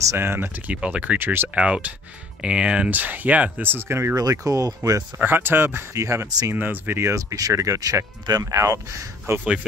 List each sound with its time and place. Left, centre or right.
0.2 s speech: right
0.7 s speech: centre
1.1 s speech: right
1.5 s speech: centre
2.9 s speech: right
3.5 s speech: right
4.1 s speech: right
5.2 s speech: right
5.9 s speech: right
6.5 s speech: right
7.0 s speech: right